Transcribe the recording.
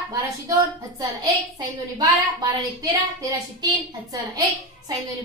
12शी 2, हातचाला 1, sign दोन्ही 12, 12 1 13, 13शी 3, हातचाला 1, sign दोन्ही.